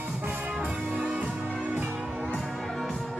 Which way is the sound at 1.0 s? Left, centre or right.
Right.